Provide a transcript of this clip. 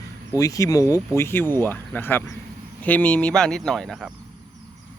ปุ๋ยขี้หมู ปุ๋ยขี้วัวนะครับ เคมีมีบ้างนิดหน่อยนะครับ